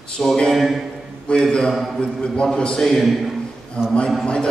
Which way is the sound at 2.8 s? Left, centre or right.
Centre.